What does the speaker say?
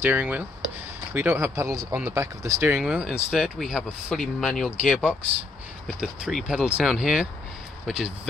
Steering wheel. We don't have pedals on the back of the steering wheel. Instead, we have a fully manual gearbox with the three pedals down here, which is